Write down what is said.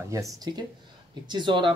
Yes, ठीक है। एक चीज़ और आप।